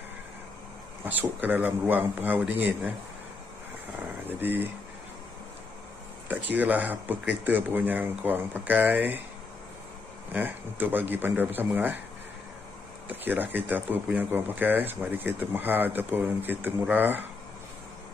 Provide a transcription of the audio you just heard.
Masuk ke dalam ruang penghawa dingin. Jadi tak kira lah apa kereta pun yang korang pakai, untuk bagi panduan bersama. Tak kira lah kereta apa pun yang korang pakai, sama ada kereta mahal ataupun kereta murah.